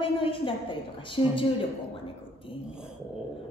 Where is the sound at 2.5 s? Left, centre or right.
Centre.